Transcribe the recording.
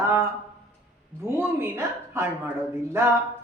ಭೂಮಿನ ಹಾಳು ಮಾಡೋದಿಲ್ಲ.